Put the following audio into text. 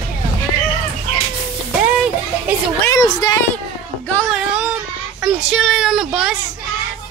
Today is a Wednesday. Going home. I'm chilling on the bus.